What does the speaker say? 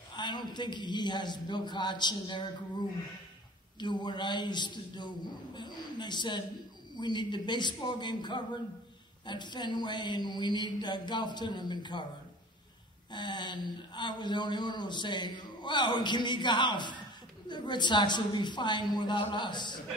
I don't think he has Bill Koch and Eric Rube do what I used to do. And I said, we need the baseball game covered at Fenway, and we need the golf tournament covered. And I was the only one who was saying, well, give me golf. The Red Sox will be fine without us.